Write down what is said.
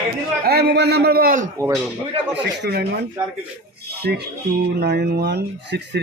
এই mobile number ball. Mobile number. 6291 6291 63।